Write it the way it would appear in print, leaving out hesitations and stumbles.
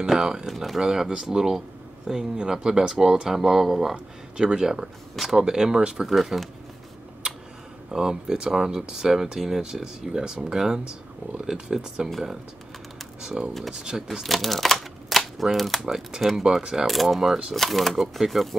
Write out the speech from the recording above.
Now, and I'd rather have this little thing, and I play basketball all the time, blah, blah, blah, blah. Jibber jabber. It's called the Immerse for Griffin. Fits arms up to 17 inches. You got some guns? Well, it fits them guns. So let's check this thing out. Ran for like 10 bucks at Walmart, so if you want to go pick up